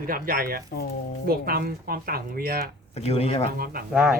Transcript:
ถือดาบใหญ่อะ บวกตามความต่างของเวีย skill นี้ใช่ปะ ตามความต่าง ได้